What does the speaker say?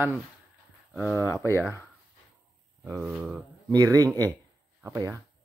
Apa ya? Miring, apa ya?